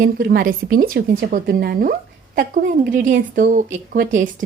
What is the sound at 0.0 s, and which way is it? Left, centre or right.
Speech, right.